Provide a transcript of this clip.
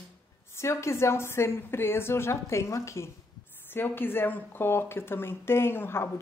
Se eu quiser um semi-preso, eu já tenho aqui. Se eu quiser um coque, eu também tenho, um rabo.